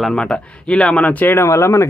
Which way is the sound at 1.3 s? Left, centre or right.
Left.